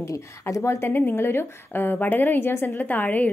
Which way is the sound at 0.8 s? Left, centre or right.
Left.